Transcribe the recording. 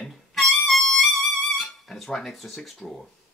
And it's right next to 6 drawer.